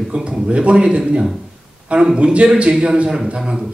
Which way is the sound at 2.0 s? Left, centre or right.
Right.